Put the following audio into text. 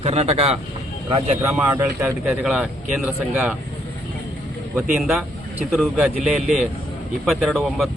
ಕರ್ನಾಟಕ ರಾಜ್ಯ ಗ್ರಾಮ ಆಡಳಿತಾಧಿಕಾರಿಗಳ ಕೇಂದ್ರ ಸಂಘ ವತಿಯಿಂದ ಚಿತ್ರದುರ್ಗ ಜಿಲ್ಲೆಯಲ್ಲಿ 22/9.